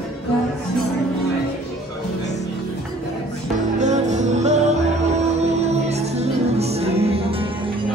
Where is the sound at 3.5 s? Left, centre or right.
Right.